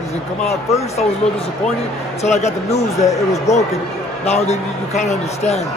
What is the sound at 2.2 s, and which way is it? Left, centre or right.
Speech, centre.